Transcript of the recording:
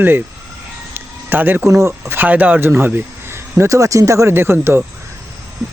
তাদের কোনো ফায়দা অর্জন হবে। নতুবা চিন্তা করে দেখুন তো।